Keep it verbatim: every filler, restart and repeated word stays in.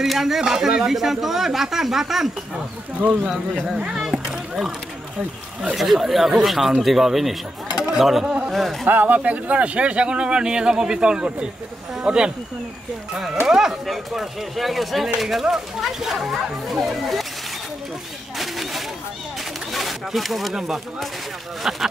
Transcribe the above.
খুব শান্তি পাবেন এসব ধরেন। হ্যাঁ, আমার প্যাকেট করা শেষ, এখন আমরা নিয়ে যাবো বিতরণ করতে। ওঠেন, প্যাকেট করা শেষ হয়ে গেছে। ঠিক করবো।